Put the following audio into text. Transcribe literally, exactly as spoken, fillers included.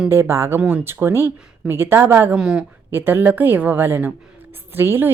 ఉండే భాగము ఉంచుకొని మిగతా భాగము ఇతరులకు ఇవ్వవలెను. స్త్రీలు.